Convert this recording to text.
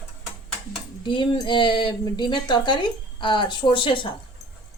ডিমের তরকারি আর সর্ষে শাক।